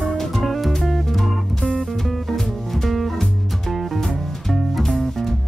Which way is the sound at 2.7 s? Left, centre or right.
Centre.